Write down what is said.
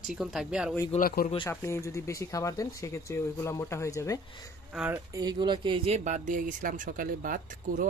চিকন থাকবে। আর ওইগুলা খরগোশ আপনি যদি বেশি খাবার দেন সেক্ষেত্রে ওইগুলা মোটা হয়ে যাবে। আর এইগুলাকে এই যে বাদ দিয়ে গেছিলাম সকালে ভাত কুড়ো।